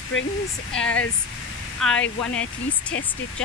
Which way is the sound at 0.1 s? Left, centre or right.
Left.